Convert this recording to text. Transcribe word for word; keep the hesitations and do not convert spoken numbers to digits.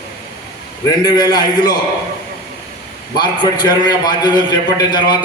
రెండు వేల ఐదులో మార్క్ఫెడ్ చైర్మన్గా బాధ్యతలు చేపట్టిన తర్వాత.